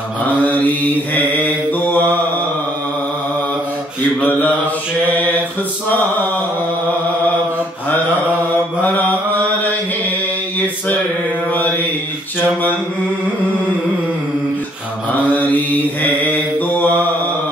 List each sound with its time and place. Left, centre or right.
0.4 s mantra: centre
4.3 s mantra: left
5.9 s a sound: left
8.8 s mantra: left
16.0 s mantra: centre